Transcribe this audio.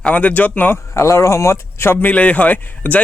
আমাদের যত্ন, আল্লাহর রহমত সব মিলেই হয়। যাই।